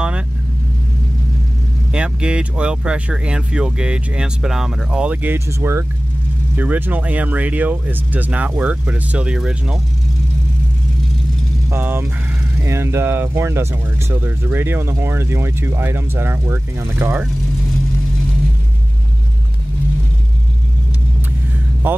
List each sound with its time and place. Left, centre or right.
1.9 s speech: centre
5.5 s speech: right
6.5 s speech: right; by 9.8 s centre
11.7 s speech: right
12.6 s speech: right
21.8 s speech: right